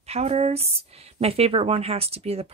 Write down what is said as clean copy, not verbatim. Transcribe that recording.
powders. My favorite one has to be the